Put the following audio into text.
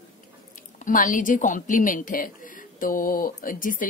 मान लीजिए कॉम्प्लीमेंट है, तो जिस तरीके।